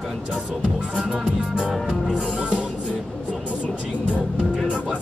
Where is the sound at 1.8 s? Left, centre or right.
Right.